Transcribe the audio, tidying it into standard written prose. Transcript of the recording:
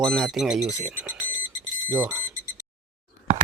Nating ayusin. Let's go.